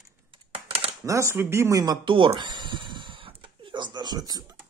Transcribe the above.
Наш любимый мотор. Сейчас даже отсюда.